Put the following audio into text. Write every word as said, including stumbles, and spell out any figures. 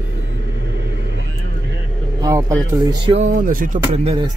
Ah, para la televisión necesito prender esto.